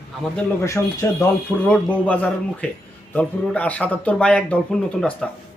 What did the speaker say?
আমাদের লোকেশন হচ্ছে ধলপুর রোড, বউবাজারের মুখে, ধলপুর রোড আর 77/1 ধলপুর নতুন রাস্তা।